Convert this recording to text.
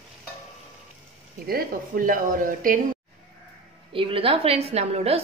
இது இப்போ ஃபுல்லாக ஒரு 10. இவ்வளோ தான் ஃப்ரெண்ட்ஸ் நம்மளோட.